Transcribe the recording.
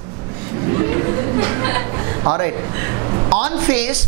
Alright. On face,